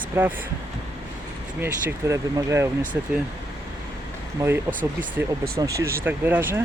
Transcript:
Spraw w mieście, które wymagają niestety mojej osobistej obecności, że się tak wyrażę.